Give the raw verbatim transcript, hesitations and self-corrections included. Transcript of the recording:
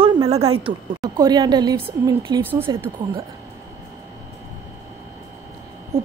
மிளகாய் தூள், coriander leaves, mint லீவ்ஸும் சேர்த்துக்கோங்க.